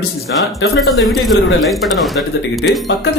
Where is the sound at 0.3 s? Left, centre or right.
Left.